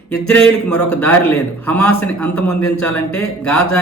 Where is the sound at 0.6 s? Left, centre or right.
Left.